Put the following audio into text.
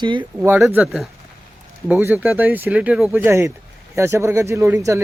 वाढत जातं. बघू शकता, आता ही सिलेक्टेड रोपं जे आहेत, हे अशा प्रकारची लोडिंग चालली.